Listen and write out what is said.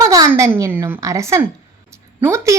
சோமகாந்தன் என்னும் அரசன் 100.